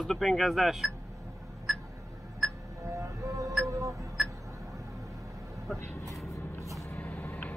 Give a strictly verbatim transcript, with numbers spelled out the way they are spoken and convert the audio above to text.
Du penkiasdešimt.